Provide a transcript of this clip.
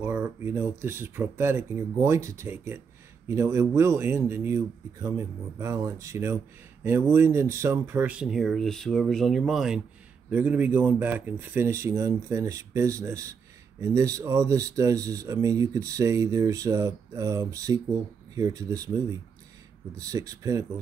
Or, you know, if this is prophetic and you're going to take it, you know, it will end in you becoming more balanced, you know, and it will end in some person here, this whoever's on your mind, they're going to be going back and finishing unfinished business. And this, all this does is, I mean, you could say there's a sequel here to this movie with the Six Pentacles.